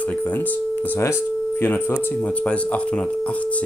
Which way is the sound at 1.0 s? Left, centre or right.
Left.